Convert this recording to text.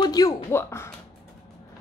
What?